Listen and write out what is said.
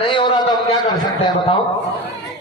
नहीं हो रहा तो हम क्या कर सकते हैं बताओ।